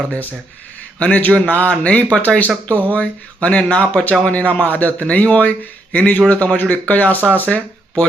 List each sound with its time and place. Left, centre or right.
0.1 s speech: left